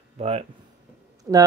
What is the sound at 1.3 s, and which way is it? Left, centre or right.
Speech, centre.